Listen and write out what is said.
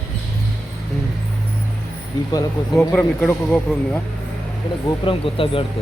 దీపాల కోసం. గోపురం, ఇక్కడ ఒక గోపురం ఉందిగా. ఇక్కడ గోపురం కొత్తగా కడతారు.